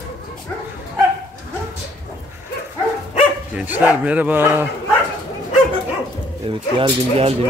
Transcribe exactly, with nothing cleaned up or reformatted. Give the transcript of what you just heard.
Gençler merhaba. Evet, geldim geldim.